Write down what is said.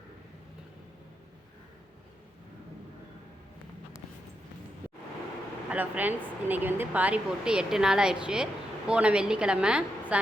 Hello friends, இன்றைக்கி வந்து பாரி போட்டு 8 நாள் ஆயிடுச்சு. போன வெள்ளிக்கிழமை.